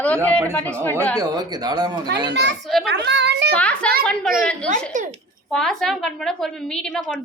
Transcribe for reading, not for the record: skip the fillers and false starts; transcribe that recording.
Okay, punishment. Okay okay, தாராளமாக. ஃபாஸ்ட்டாக count பண்ண, ஃபாஸ்ட்டாக கவுண்ட் பண்ண, பொறுமை மீடியமாக கவுண்ட்.